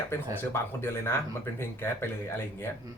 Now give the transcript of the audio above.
เป็นของเชอปางคนเดียวเลยนะ มันเป็นเพลงแก๊สไปเลยอะไรอย่างเงี้ย